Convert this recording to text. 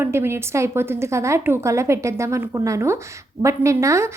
20 మినిట్స్లో అయిపోతుంది కదా, 2 కల్లా పెట్టేద్దాం అనుకున్నాను. బట్ నిన్న